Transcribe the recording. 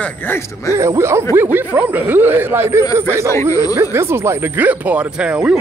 Gangster, man. Yeah, we from the hood. Like this ain't no hood. This was like the good part of town. We were.